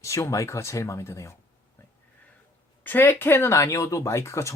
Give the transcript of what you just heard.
시온 마이크가 제일 마음에 드네요. 네. 최애캐는 아니어도 마이크가.